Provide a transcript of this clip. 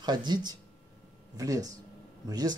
Ходить в лес. Но если